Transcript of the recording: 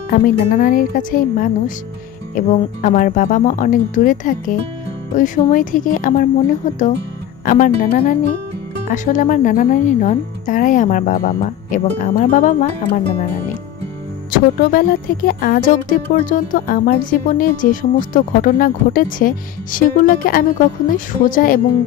আমি নানা নানির কাছেই মানুষ এবং আমার বাবা মা অনেক দূরে থাকে। ওই সময় থেকেই আমার মনে হতো আমার নানা নানি আসলে আমার নানা নানি নন, তারাই আমার বাবা মা এবং আমার বাবা মা আমার নানা নানি। ছোটবেলা থেকে আজ অবধি পর্যন্ত আমার জীবনে যে সমস্ত ঘটনা ঘটেছে সেগুলোকে আমি কখনোই সোজা এবং